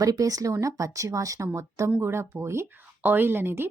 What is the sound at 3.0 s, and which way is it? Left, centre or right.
Speech, right.